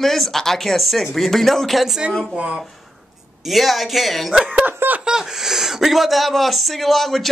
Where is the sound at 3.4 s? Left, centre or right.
Centre.